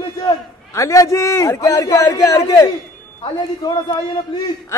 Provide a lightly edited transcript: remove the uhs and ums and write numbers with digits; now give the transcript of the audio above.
Alia ji, RK RK RK RK. Alia ji थोड़ा सा आइए ना प्लीज।